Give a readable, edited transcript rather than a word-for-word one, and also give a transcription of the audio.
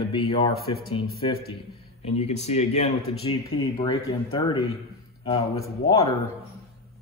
The BR 1550. And you can see again with the GP break-in 30 with water,